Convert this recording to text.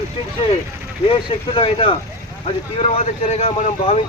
సృష్టించే ఏ శక్తులు అయినా అది తీవ్రవాద చర్యగా మనం భావించాలి.